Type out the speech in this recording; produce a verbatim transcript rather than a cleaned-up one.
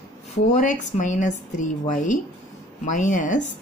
Four x minus three y minus.